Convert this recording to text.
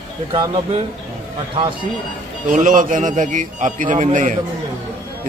91 88। तो उन लोगों का कहना था कि आपकी जमीन नहीं है। जमीन नहीं है।